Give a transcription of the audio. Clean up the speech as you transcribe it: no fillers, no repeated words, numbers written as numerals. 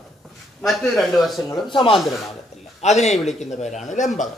മറ്റ് രണ്ട് വശങ്ങളും സമാന്തരമാകത്തില്ല. അതിനെ വിളിക്കുന്ന പേരാണ് ലംബകം.